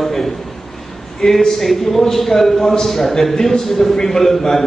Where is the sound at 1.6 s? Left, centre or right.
Centre.